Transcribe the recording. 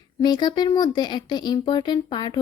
মেকআপের মধ্যে একটা ইম্পর্ট্যান্ট পার্ট।